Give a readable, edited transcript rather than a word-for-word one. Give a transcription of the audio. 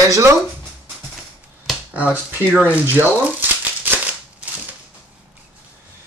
Angelo. Alex Pietrangelo.